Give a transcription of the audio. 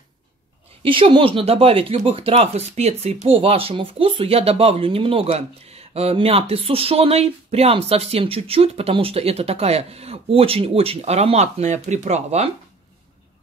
Еще можно добавить любых трав и специй по вашему вкусу. Я добавлю немного мяты сушеной, прям совсем чуть-чуть, потому что это такая очень-очень ароматная приправа.